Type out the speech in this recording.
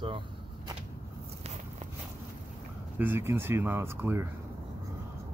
So as you can see, now it's clear.